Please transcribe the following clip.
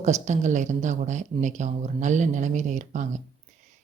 கஷ்டங்களில் இருந்தால் கூட இன்றைக்கி அவங்க ஒரு நல்ல நிலமையில இருப்பாங்க.